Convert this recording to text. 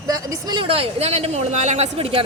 ബിസ്മിൽ ഇവിടെ ആയോ? ഇതാണ് എന്റെ മോള്, 4ാം ക്ലാസ് പഠിക്കാൻ.